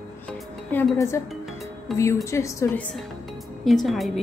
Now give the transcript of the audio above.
यहाँबाट चाहिँ भ्यू चाहिँ यस्तो रहेछ। यहाँ चाहिँ हाइवे।